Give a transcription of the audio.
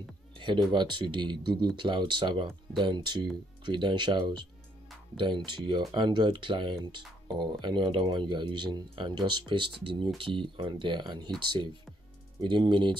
Head over to the Google Cloud server, then to credentials, then to your Android client or any other one you are using, and just paste the new key on there and hit save. Within minutes,